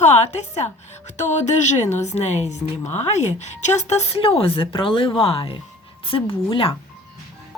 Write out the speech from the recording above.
Хатися, хто одежину з неї знімає, часто сльози проливає. Цибуля.